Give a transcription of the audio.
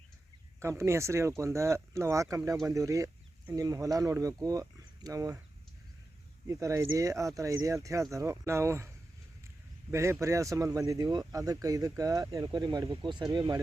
Company ಹೆಸ್ರು ಹೇಳ್ಕೊಂಡು, ನಾವು ಆ ಕಂಪ್ನ್ಯಾಗ ಬಂದೀವಿ ರೀ, ನಿಮ್ಮ ಹೊಲ ನೋಡಬೇಕು, ನಾವು ಈ ಥರ ಇದೆ, ಆ ಥರ ಇದೆ ಅಂತ ಹೇಳ್ತಾರೆ. ನಾವು ಬೆಳೆ ಪರಿಹಾರ ಸಂಬಂಧ ಬಂದಿದ್ದೀವಿ, ಅದಕ್ಕೆ ಇದಕ್ಕೆ ಎನ್ಕ್ವೈರಿ ಮಾಡಬೇಕು, ಸರ್ವೆ.